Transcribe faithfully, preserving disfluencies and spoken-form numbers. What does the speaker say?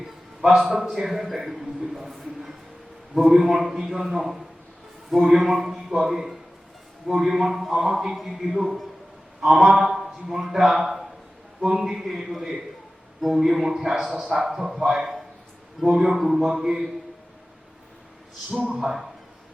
বাস্তব চেহারাটাকে বুঝতে পারি কিনা। গৌড়ীয় মঠ কি জন্য, গৌড়ীয় মঠ কি করে, গৌড়ীয় মঠ আমাকে কি দিল, আমার জীবনটা কোন দিকে এগোলে গৌড়ীয় মঠে আসা সার্থক হয়, গৌড়ীয় কুলবর্গের সুখ হয়।